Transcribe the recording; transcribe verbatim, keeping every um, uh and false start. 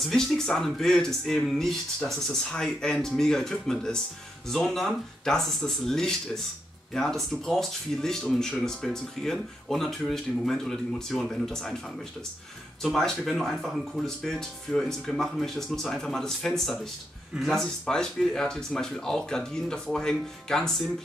Das Wichtigste an einem Bild ist eben nicht, dass es das High-End Mega-Equipment ist, sondern dass es das Licht ist. Ja, dass du brauchst viel Licht, um ein schönes Bild zu kreieren und natürlich den Moment oder die Emotion, wenn du das einfangen möchtest. Zum Beispiel, wenn du einfach ein cooles Bild für Instagram machen möchtest, nutze einfach mal das Fensterlicht. Mhm. Klassisches Beispiel, er hat hier zum Beispiel auch Gardinen davor hängen, ganz simpel.